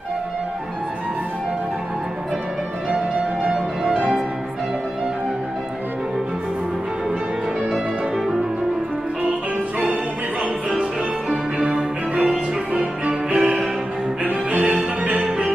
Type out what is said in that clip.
Come, throw me round the chilfering and roll your foaming air, and let the merry